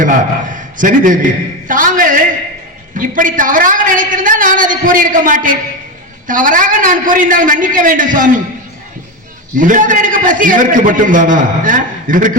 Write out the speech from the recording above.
சரி தேவி, தாங்கள் இப்படி தவறாக நினைத்திருந்தால் நான் அதை கூறியிருக்க மாட்டேன். தவறாக நான் கூறியிருந்தால் மன்னிக்க வேண்டும் சுவாமி. இதற்கு மட்டும் தானா? இதற்கு.